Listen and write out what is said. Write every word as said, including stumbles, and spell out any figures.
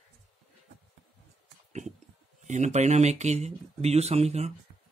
એનું પરિણામ એક કહી દઈએ. બીજું સમીકરણ.